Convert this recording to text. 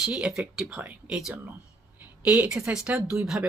Effective হয়। এই জন্য এই এক্সারসাইজটা দুইভাবে।